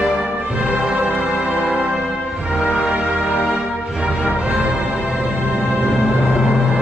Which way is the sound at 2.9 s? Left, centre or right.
Centre.